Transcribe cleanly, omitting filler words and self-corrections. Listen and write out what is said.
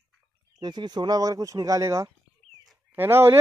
जैसे कि सोना वगैरह कुछ निकालेगा, है ना ओले?